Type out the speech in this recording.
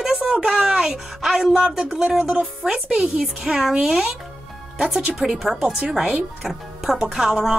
This little guy. I love the glitter little Frisbee he's carrying. That's such a pretty purple too, right? It's got a purple collar on.